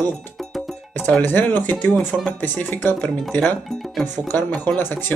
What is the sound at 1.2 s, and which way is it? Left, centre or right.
Speech, left.